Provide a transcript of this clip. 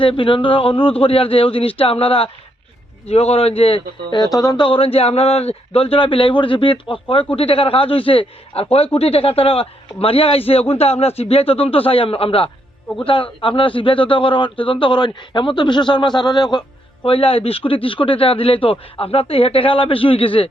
বিনম্র অনুরোধ করি আর যে এই জিনিসটা আপনারা ইয়ে করেন যে তদন্ত করেন যে আপনারা ধলছড়া বিলাইপুর জিপিত কয় কোটি টাকার কাজ হয়েছে আর কয় কোটি টাকা তারা মারিয়া খাইছে, ওগুনটা আপনার সিবিআই তদন্ত চাই আমরা। ওগুটা আপনারা সিবিআই তদন্ত করেন। হিমন্ত বিশ্ব শর্মা স্যারে কইলা 20 কোটি 30 কোটি টাকা দিলেই তো আপনার তো হে টাকা বেশি হয়ে গেছে।